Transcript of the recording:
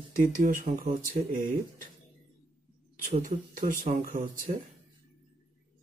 তৃতীয় সংখ্যা হচ্ছে 8, চতুর্থ সংখ্যা হচ্ছে।